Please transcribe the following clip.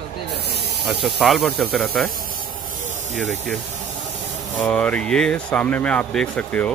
अच्छा, साल भर चलते रहता है। ये देखिए, और ये सामने में आप देख सकते हो।